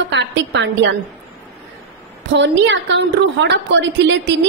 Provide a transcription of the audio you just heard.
କାର୍ତ୍ତିକ ପାଣ୍ଡିଆନ। ଫନି ଆକାଉଣ୍ଟରୁ ହଡପ କରିଥିଲେ 3।